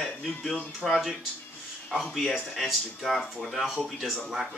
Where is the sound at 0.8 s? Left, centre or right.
Centre.